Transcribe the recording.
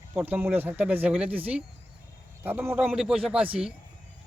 প্রথম মূল্য শাকটা বেঁচে ফেলে দিছি, তা তো মোটামুটি পয়সা পাচ্ছি।